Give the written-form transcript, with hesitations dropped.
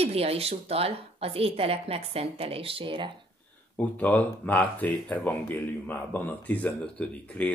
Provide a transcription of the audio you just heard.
Biblia is utal az ételek megszentelésére. Utal Máté evangéliumában a 15.